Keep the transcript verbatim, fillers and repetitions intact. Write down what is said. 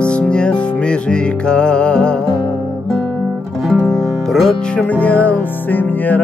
Úsměv mi říká, proč měl si mě.